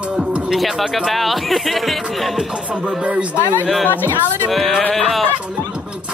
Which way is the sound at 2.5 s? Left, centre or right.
Right.